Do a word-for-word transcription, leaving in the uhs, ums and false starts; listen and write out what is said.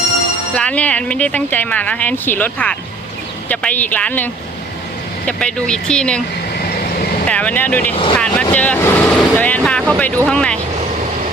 ร้านเนี่ยแอนไม่ได้ตั้งใจมานะแอนขี่รถผ่าน จะไปอีกร้านหนึ่ง จะไปดูอีกที่หนึ่ง แต่วันเนี้ยดูดิผ่านมาเจอ เดี๋ยวแอนพาเข้าไปดูข้างใน